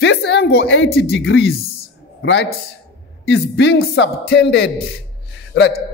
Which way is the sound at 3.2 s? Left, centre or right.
Left.